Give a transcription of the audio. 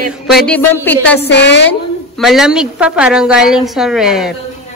Pwede bang pitasin? Malamig pa, parang galing sa rep.